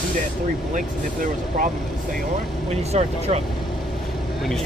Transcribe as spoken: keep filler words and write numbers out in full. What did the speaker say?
Do that three blinks, and if there was a problem, it would stay on. When you start the truck. When you